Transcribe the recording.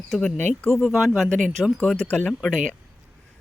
உன்னை கூவுவான் வந்து நின்றோம் கோது கள்ளம் உடைய.